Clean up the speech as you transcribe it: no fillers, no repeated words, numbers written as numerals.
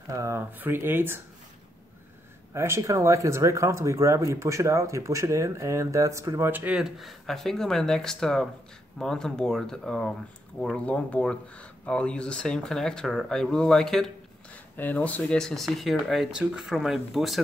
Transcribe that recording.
3/8. I actually kind of like it. It's very comfortable. You grab it, you push it out, you push it in, and that's pretty much it. I think on my next mountainboard or longboard, I'll use the same connector. I really like it. And also, you guys can see here, I took from my boosted